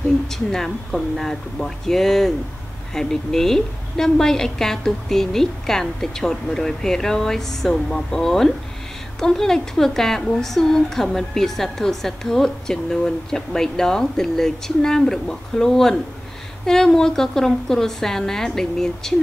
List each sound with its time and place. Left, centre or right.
0.3 s a woman's voice: centre